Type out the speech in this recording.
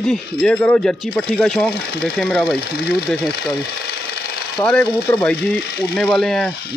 जी ये करो जर्ची पट्टी का शौक़, देखें मेरा भाई वजूद देखें इसका भी। सारे कबूतर भाई जी उड़ने वाले हैं।